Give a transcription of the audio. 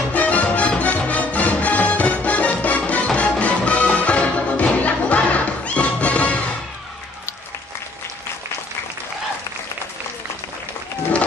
(no speech)